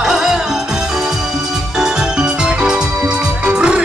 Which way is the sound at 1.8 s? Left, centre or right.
Centre.